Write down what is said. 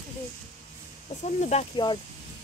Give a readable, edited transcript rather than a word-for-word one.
Let's run in the backyard.